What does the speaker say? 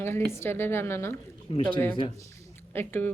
বাঙালি স্টাইলের রান্না না, তবে একটু।